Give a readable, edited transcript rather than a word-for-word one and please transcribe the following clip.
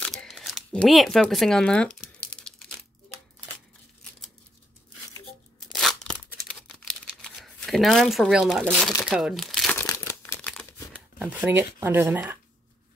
We ain't focusing on that. Okay, now I'm for real not gonna look at the code. I'm putting it under the mat.